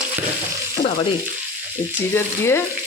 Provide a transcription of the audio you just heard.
বাবারে, এই চিড়ে দিয়ে।